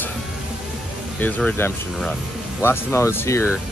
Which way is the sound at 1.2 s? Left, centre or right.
Centre.